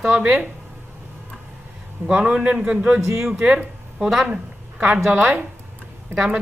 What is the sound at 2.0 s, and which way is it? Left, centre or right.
A man's voice, right.